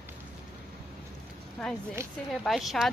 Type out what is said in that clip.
Mas esse rebaixado.